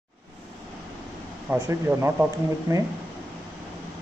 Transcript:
Ashik, you are not talking with me?